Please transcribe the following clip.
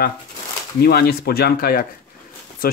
Miła niespodzianka, jak coś.